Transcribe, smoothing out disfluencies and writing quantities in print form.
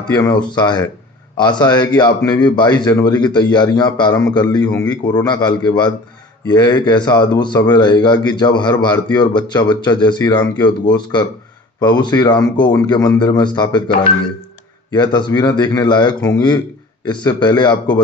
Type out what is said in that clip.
भारतीय में उत्साह है। आशा है कि आपने भी 22 जनवरी की तैयारियां प्रारंभ कर ली होंगी। कोरोना काल के बाद यह एक ऐसा अद्भुत समय रहेगा कि जब हर भारतीय और बच्चा बच्चा जय श्री राम के उद्घोष कर प्रभु श्री राम को उनके मंदिर में स्थापित कराएंगे। यह तस्वीरें देखने लायक होंगी। इससे पहले आपको।